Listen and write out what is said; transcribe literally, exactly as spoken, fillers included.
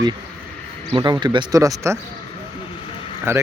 মোটামুটি ব্যস্ত রাস্তা। আর।